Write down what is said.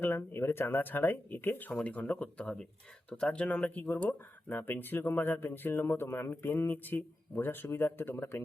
এবারে চাঁদা ছাড়াই একে সমদ্বিখণ্ড করতে হবে। তো তার জন্য আমরা কি করব না, পেন্সিল কম্পাস আর পেন্সিল নেবো। তোমরা, আমি পেন নিচ্ছি বোঝার সুবিধার্থে, তোমরা পেন।